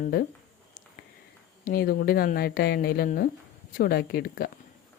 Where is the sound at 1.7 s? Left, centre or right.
Left.